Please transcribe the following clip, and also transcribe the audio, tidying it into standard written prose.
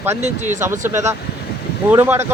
స్పందించి ఈ సమస్య మీద.